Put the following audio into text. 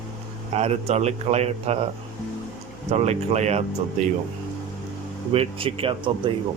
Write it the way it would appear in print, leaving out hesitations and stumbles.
ആര് തള്ളിക്കളയട്ട, തള്ളിക്കളയാത്ത ദൈവം, ഉപേക്ഷിക്കാത്ത ദൈവം.